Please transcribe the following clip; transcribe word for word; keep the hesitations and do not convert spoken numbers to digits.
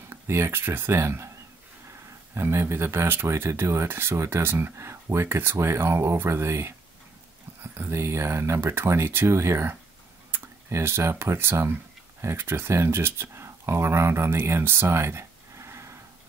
the extra thin. And maybe the best way to do it so it doesn't wick its way all over the, the uh, number twenty-two here is uh, put some extra thin just all around on the inside.